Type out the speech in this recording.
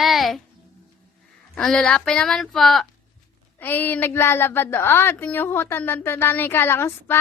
Eh. Ang lalapay naman po ay naglalaba doon. Tingnan ho, tandang-tanda na kalakas pa.